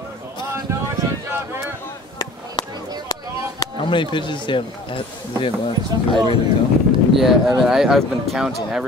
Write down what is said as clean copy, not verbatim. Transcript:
How many pitches does he have left? Yeah, I mean, I've been counting every.